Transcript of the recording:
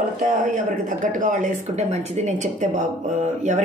కొలత ఎవరికి తగ్గట్టుగా వాళ్ళు వేసుకుంటే మంచిది. నేను చెప్తే ఎవరికి.